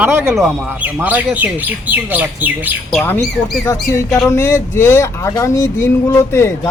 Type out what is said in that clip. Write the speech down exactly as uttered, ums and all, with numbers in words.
মারা গেল, আমার মারা গেছে, কুসকুসুল জ্বালাচ্ছি। তো আমি করতে চাচ্ছি এই কারণে যে আগামী দিনগুলোতে।